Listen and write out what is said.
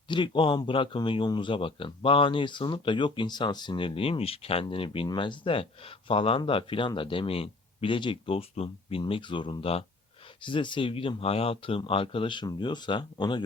Direkt o an bırakın ve yolunuza bakın. Bahaneye sığınıp da yok insan sinirliymiş, kendini bilmez de falan da filan da demeyin. Bilecek dostum, bilmek zorunda. Size sevgilim, hayatım, arkadaşım diyorsa ona göre.